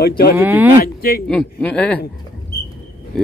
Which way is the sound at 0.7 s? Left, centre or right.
Left.